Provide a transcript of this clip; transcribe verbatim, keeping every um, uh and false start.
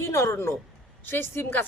অরণ্য, সেই সিম গাছ।